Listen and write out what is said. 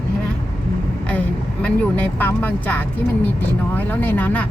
ใช่ไหม ไอ้มันอยู่ในปั๊มบางจากที่มันมีตีน้อยแล้วในนั้นอ่ะ